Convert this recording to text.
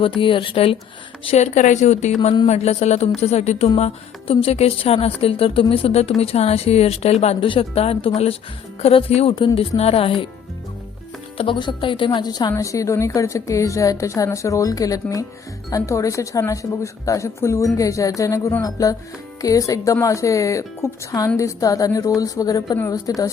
ही hairstyle share करायची होती, म्हणून म्हटलं चला तुमच्यासाठी, तुमचे केस छान असतील तर तुम्ही सुद्धा छान अशी हेअरस्टाईल बांधू शकता आणि तुम्हाला खरंच ही उठून दिसणार आहे. तर बघू शकता, इथे माझे छान अशी दोन्हीकडचे केस जे आहेत ते छान असे रोल केलेत मी आणि थोडेसे छान असे बघू शकता असे फुलवून घ्यायचे आहेत, जेणेकरून आपला केस एकदम असे खूप छान दिसतात आणि रोल्स वगैरे पण व्यवस्थित.